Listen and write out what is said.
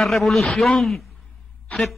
Revolución se